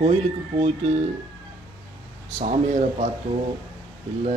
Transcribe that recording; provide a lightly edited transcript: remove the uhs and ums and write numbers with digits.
கோயிலுக்கு போயிட்டு சாமியாரை பார்த்தோ இல்லை.